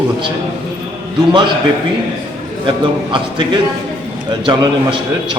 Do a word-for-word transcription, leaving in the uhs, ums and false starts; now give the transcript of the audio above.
হচ্ছে দু মাস ব্যাপী, একদম আজ থেকে জানুয়ারি মাসের।